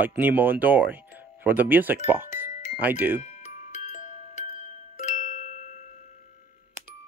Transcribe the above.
Like Nemo and Dory for the music box. I do.